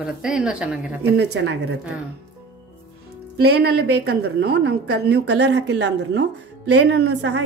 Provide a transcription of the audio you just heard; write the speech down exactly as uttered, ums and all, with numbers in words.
ಬರುತ್ತೆ, ಇನ್ನೂ ಚೆನ್ನಾಗಿರುತ್ತೆ. ಇನ್ನೂ ಚೆನ್ನಾಗಿರುತ್ತೆ. ಪ್ಲೇನಲ್ಲಿ ಬೇಕಂದ್ರೂ ನಮ್ಗೆ ಕ ನೀವು ಕಲರ್ ಹಾಕಿಲ್ಲ ಅಂದ್ರೂ ಪ್ಲೇನನ್ನು ಸಹ.